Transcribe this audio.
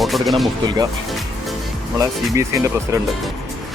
Photo എടുക്കണ മുഫ്തുൽക്ക, നമ്മളെ CBCന്റെ president.